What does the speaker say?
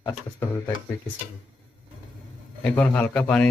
আস্তে আস্তে হতে থাকবে খিচুড়ি। এখন হালকা পানি।